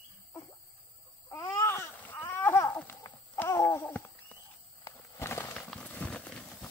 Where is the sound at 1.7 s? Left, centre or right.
Left.